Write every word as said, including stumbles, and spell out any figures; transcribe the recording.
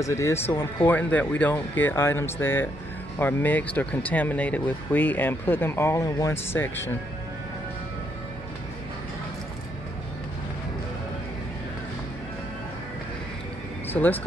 It is so important that we don't get items that are mixed or contaminated with wheat, and put them all in one section. So let's go.